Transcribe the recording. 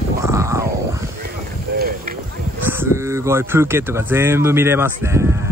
わお、すごい、プーケットが全部見れますね。